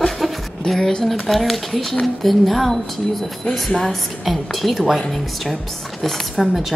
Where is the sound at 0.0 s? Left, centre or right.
Centre.